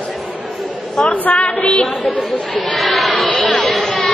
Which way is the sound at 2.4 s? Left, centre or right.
Left.